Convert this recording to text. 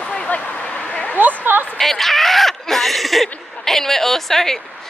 Walk fast. And we're also.